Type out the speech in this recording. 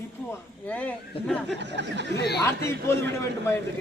இப்போ ஏய், இல்லை, வார்த்தை இப்போது விட வேண்டுமா என்று.